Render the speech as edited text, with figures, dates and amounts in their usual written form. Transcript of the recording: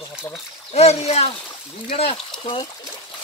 E Riya, jingera.